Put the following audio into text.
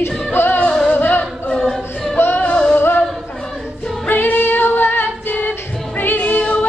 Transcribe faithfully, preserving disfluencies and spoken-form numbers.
Whoa, whoa, whoa. Radioactive, radioactive.